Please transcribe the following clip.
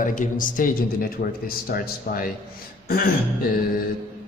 At a given stage in the network, this starts by